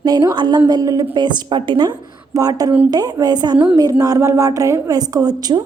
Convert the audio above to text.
నేను అల్లం వెల్లుల్లి పేస్ట్ పట్టిన వాటర్ ఉంటే వేసాను, మీరు నార్మల్ వాటర్ వేసుకోవచ్చు.